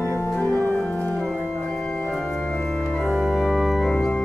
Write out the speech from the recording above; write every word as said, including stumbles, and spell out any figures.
Where we are.